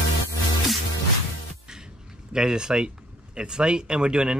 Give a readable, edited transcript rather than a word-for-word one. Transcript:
Guys, it's late. It's late and we're doing